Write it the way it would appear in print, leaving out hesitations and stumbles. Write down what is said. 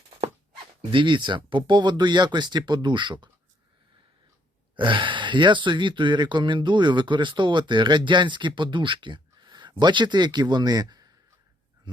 Дивіться, по поводу якості подушок. Я совітую і рекомендую використовувати радянські подушки. Бачите, які вони?